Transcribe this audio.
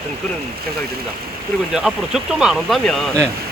그런 생각이 듭니다. 그리고 이제 앞으로 적조만 안 온다면 네.